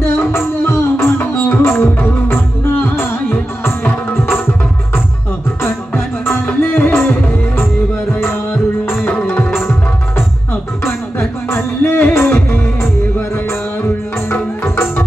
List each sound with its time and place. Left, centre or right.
0.0 s music: left
6.3 s music: left
9.6 s music: left
12.3 s music: left
14.3 s music: left